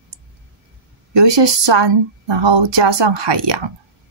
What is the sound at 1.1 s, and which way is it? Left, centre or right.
A woman's voice, right.